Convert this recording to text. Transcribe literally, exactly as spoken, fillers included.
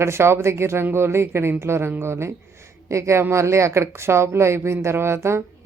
అక్కడ షాప్ దగ్గర రంగోలి, ఇక్కడ ఇంట్లో రంగోలి. ఇక మళ్ళీ అక్కడ షాప్లో అయిపోయిన తర్వాత.